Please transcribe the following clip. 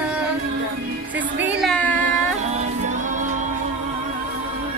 Sis Bila.